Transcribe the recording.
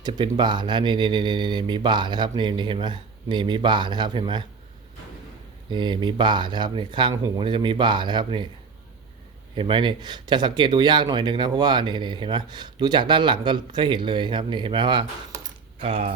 จะเป็นบ่านะนี่นี่นี่นี่นี่มีบ่านะครับนี่นี่เห็นไหมนี่มีบ่านะครับเห็นไหม นี่มีบ่านะครับนี่ข้างหูนี่จะมีบ่านะครับนี่ เห็นไหมนี่จะสังเกตดูยากหน่อยนึงนะเพราะว่านี่นี่เห็นไหมดูจากด้านหลังก็เห็นเลยครับนี่เห็นไหมว่า